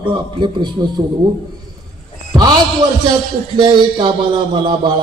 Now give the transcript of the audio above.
आपले प्रश्न सोडवून 5 वर्षात कुठल्याही कामाला मला बाळा.